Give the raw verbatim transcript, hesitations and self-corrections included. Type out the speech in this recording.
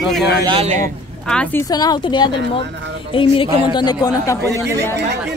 Ah, sí, son las autoridades del M O B. Ey, mire qué montón de conos están poniendo ya.